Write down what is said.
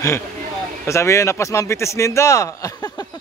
Sasabihin, napas man bitis nindo.